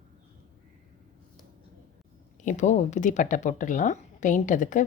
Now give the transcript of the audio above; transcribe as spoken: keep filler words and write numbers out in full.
இப்போது விபூதி பட்டை போட்டுடலாம். பெயிண்ட் அதுக்கு.